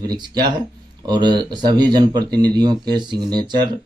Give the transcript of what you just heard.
वृक्ष क्या है और सभी जनप्रतिनिधियों के सिग्नेचर।